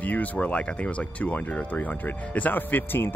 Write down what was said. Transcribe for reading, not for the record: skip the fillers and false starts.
Views were like, I think it was like 200 or 300. It's now 15,000.